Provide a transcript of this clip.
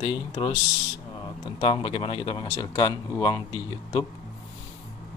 Terus tentang bagaimana kita menghasilkan uang di YouTube.